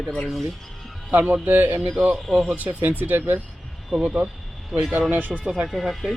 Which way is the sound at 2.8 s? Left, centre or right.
Right.